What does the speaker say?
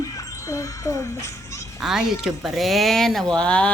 YouTube. Ah, YouTube pa rin. Wow.